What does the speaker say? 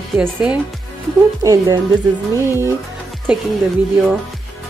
Ase. And then this is me taking the video.